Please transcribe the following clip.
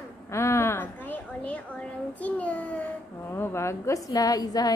Dipakai oleh orang Cina. Oh, baguslah Izzah.